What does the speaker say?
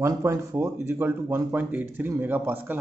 1.4 is equal to 1.83 mega pascal.